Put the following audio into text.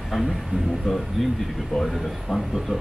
Am linken Ufer sehen Sie die Gebäude des Frankfurter.